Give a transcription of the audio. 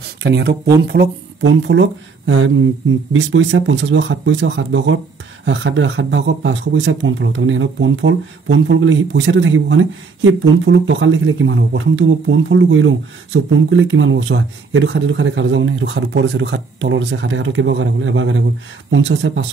কাৰণ ইহঁতক পোন ফলক 20 পইচা, 50 ভাগৰ 7 পইচা, 7 ভাগৰ 500 পইচা পোন ফলক। তাৰমানে ইহঁতক পোন ফল কৰিলে পইচাটো থাকিব, হয়নে? সেই পোন ফলক টকা লিখিলে কিমান হ'ব? প্ৰথমটো মই পোন ফলটো কৰি লওঁ। চ' পোন কৰিলে কিমান হ'ব চোৱা, এইটো সাত এইটো সাতে কাটা যাব, মানে এইটো সাত ওপৰত আছে, এইটো সাত তলত আছে, সাতে সাতক কেইবাৰ কাটা গ'ল? এবাৰ কাটা গ'ল। 50 500।